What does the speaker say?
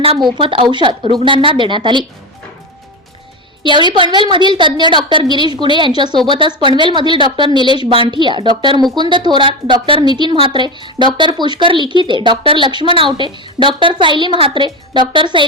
मोफत औषध रुग्णांना देण्यात आली. यावेळी पनवेलमधील तज्ज्ञ डॉक्टर गिरीश गुणे यांच्यासोबतच पनवेलमधील doctor Nilesh Banthia, doctor Mukund Thorat, doctor Nitin Mhatre, doctor Pushkar Likhite, doctor Laxman Awate, doctor Sayali Mhatre, doctor.